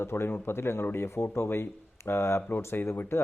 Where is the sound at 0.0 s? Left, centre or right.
Left.